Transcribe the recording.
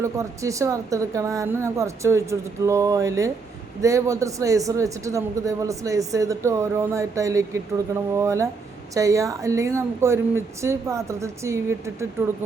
കുറച്ചീശെ വറുത്തെടുക്കണ കാരണം ഞാൻ കുറച്ച് ഒഴിച്ചു കൊടുത്തിട്ടുള്ളൂ ഓയിൽ. ഇതേപോലത്തെ സ്ലൈസർ വെച്ചിട്ട് നമുക്ക് ഇതേപോലെ സ്ലൈസ് ചെയ്തിട്ട് ഓരോന്നായിട്ട് അതിലേക്ക് ഇട്ട് കൊടുക്കണ പോലെ ചെയ്യാം. അല്ലെങ്കിൽ നമുക്ക് ഒരുമിച്ച് പാത്രത്തിൽ ചീവിട്ടിട്ട് ഇട്ട് കൊടുക്കും.